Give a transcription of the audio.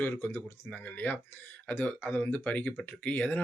வந்து கொடுத்துருந்தாங்க இல்லையா? அதை வந்து பறிக்கப்பட்டிருக்கு. எதனால்?